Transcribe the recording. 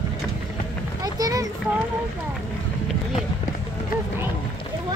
I didn't follow them.